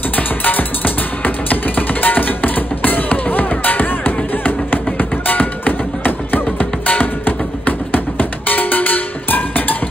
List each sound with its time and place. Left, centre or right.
0.1 s music: left